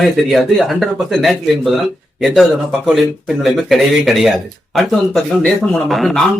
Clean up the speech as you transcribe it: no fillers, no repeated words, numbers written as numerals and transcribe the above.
தெரியாது. 100% நேச்சுரல் என்பதனால் எந்த விதமான பக்க விளைவு பின்விளைவுமே கிடையவே கிடையாது. அடுத்து வந்து பாத்தீங்கன்னா நேசம் மூலமாக 4